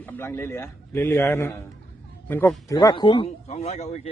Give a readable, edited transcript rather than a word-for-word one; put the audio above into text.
กำลังเหลือ เหลือๆนะ มันก็ถือว่าคุ้ม 200ก็โอเค